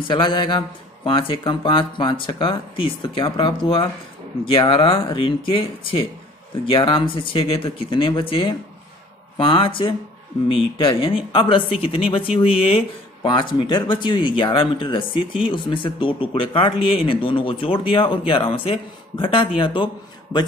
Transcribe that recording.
चला जाएगा, 5 एकम 5, 5 छक्का 30, तो क्या प्राप्त हुआ 11 ऋण के 6, तो 11 में से 6 गए तो कितने बचे 5 मीटर। यानी अब रस्सी कितनी बची हुई है, 5 मीटर बची हुई है। 11 मीटर रस्सी थी, उसमें से 2 टुकड़े काट लिए, इन्हें दोनों को जोड़ दिया और 11 में से घटा दिया तो बची।